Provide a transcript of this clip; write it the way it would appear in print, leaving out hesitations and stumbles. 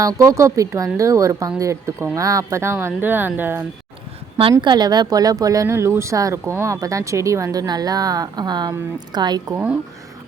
Cocopeat வந்து ஒரு பங்கு எடுத்துக்கோங்க. அப்போ தான் வந்து அந்த மண் கலவை பொல பொலன்னு லூஸாக இருக்கும். அப்போ தான் செடி வந்து நல்லா காய்க்கும்.